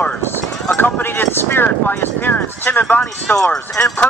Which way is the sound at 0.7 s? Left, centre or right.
Left.